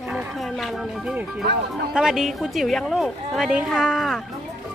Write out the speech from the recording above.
น้องมุกเคยมาโรงเรียนพี่หมิวกี่รอบสวัสดีครูจิ๋วยังลูก สวัสดีค่ะ